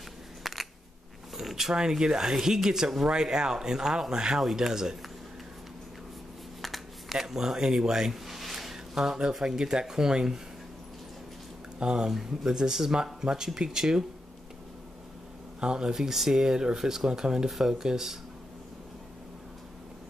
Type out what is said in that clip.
I'm trying to get it. He gets it right out, and I don't know how he does it. Well, anyway, I don't know if I can get that coin. But this is my Machu Picchu. I don't know if you can see it or if it's going to come into focus.